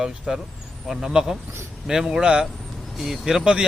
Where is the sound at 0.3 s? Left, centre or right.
Centre.